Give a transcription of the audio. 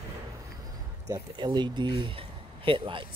Got the LED headlights.